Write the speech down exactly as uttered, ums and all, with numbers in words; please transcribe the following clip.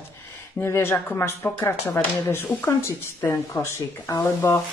Nevieš, ako máš pokračovať, nevieš ukončiť ten košík, alebo